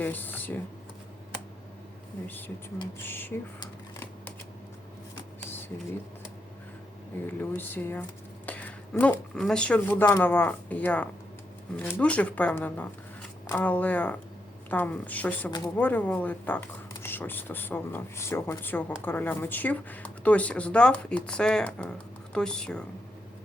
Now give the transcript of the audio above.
Одесі. 10 мечів. Світ. Ілюзія. Ну, насчет Буданова я не дуже впевнена, але там щось обговорювали, так, щось стосовно всього цього короля мечів. Хтось здав, і це хтось.